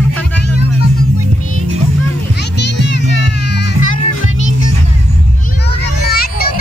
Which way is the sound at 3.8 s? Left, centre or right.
Left.